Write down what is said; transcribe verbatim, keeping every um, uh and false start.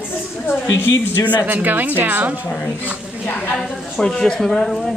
He keeps doing that to me So then going too down. sometimes. Or did you just move it out of the way?